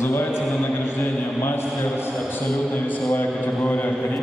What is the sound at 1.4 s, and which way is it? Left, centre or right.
Speech, left.